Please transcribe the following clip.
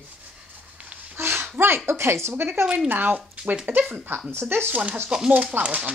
Right, okay, so we're going to go in now with a different pattern. So this one has got more flowers on.